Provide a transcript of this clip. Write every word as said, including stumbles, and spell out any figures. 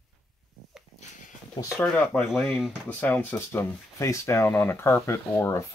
We'll start out by laying the sound system face down on a carpet or a